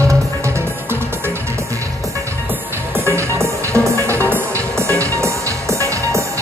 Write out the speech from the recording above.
(no speech)